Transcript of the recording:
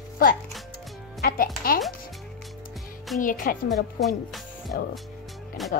But at the end, you need to cut some little points. So I'm gonna go.